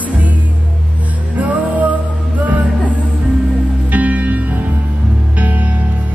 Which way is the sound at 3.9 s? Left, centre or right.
Right.